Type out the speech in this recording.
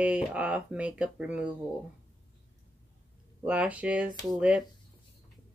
Off makeup removal. Lashes, lip.